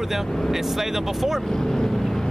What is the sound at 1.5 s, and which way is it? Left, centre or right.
Speech, centre.